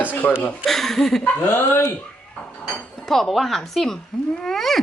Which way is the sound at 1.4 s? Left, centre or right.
Left.